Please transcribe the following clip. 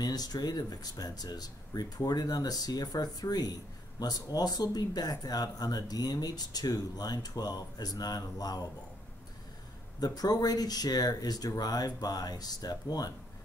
Administrative expenses reported on the CFR 3 must also be backed out on a DMH2 line 12 as non-allowable. The prorated share is derived by step 1.